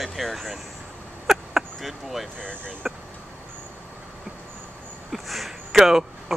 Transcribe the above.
Peregrine. Good boy, Peregrine. Go.